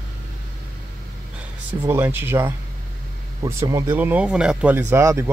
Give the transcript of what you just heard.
Esse volante já, por ser um modelo novo, né, atualizado, igual.